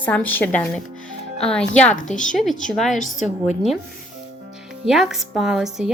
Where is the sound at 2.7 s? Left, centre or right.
Centre.